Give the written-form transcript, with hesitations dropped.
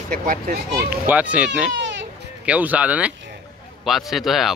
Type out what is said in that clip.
Isso é 400 conto. 400, né? Que é usada, né? É. 400 real.